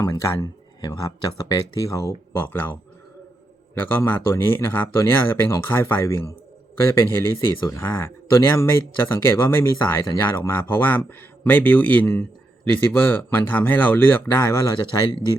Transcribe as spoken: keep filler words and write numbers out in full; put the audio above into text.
เหมือนกันเห็นไหมครับ จากสเปคที่เขาบอกเรา แล้วก็มาตัวนี้นะครับ ตัวนี้จะเป็นของค่าย Flywing ก็จะเป็น Heli สี่ศูนย์ห้า ตัวนี้ไม่จะสังเกตว่าไม่มีสายสัญญาณออกมา เพราะว่าไม่ built in receiver มันทำให้เราเลือกได้ว่าเราจะใช้